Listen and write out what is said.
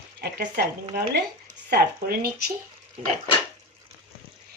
একটা serving বাউলে serve করে নিচ্ছি। দেখো।